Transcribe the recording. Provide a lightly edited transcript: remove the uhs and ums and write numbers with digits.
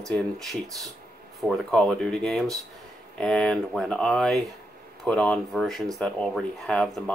Built-in cheats for the Call of Duty games, and when I put on versions that already have the